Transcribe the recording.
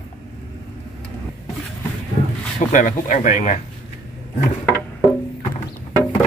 Khúc này là khúc ăn tiền nè.